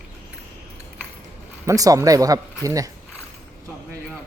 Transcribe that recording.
มันซ่อมได้บ่ครับพินเนี่ย ซ่อมได้อยู่ครับ